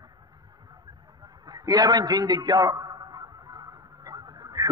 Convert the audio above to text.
எவன் சிந்திச்சான்?